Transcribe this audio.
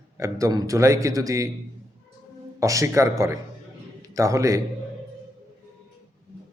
একদম জুলাইকে যদি অস্বীকার করে, তাহলে।